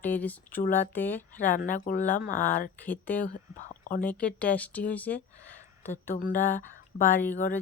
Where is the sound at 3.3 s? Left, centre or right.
Left.